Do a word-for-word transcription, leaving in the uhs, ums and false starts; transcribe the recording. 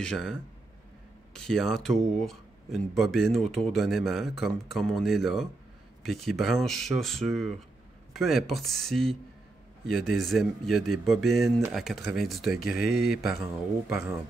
Gens qui entourent une bobine autour d'un aimant, comme, comme on est là, puis qui branchent ça sur, peu importe si il y a des, il y a des bobines à quatre-vingt-dix degrés, par en haut, par en